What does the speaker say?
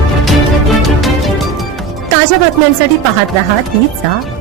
ताज्या बातम्यांसाठी पाहत रहा तिचा.